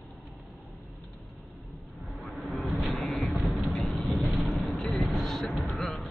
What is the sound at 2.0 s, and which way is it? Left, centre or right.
Vehicle, centre.